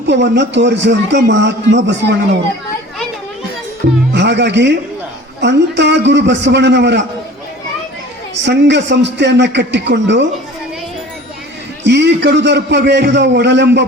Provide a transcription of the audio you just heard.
ರೂಪವನ್ನು ತೋರಿಸಿದಂಥ ಮಹಾತ್ಮ ಬಸವಣ್ಣನವರು. ಹಾಗಾಗಿ ಅಂಥ ಗುರು ಬಸವಣ್ಣನವರ ಸಂಘ ಸಂಸ್ಥೆಯನ್ನು ಕಟ್ಟಿಕೊಂಡು ಈ ಕಡುದರ್ಪವೇರಿದ ಒಡಲೆಂಬ.